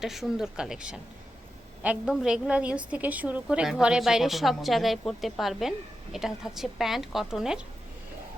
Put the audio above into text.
একটা সুন্দর কালেকশন, একদম রেগুলার ইউজ থেকে শুরু করে ঘরে বাইরে সব জায়গায় পরতে পারবেন। এটা থাকছে প্যান্ট কটনের।